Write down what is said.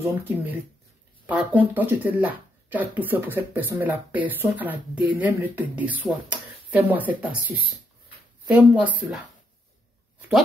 Hommes qui méritent. Par contre, toi, tu étais là, tu as tout fait pour cette personne, mais la personne à la dernière minute te déçoit. Fais-moi cette astuce. Fais-moi cela. Toi,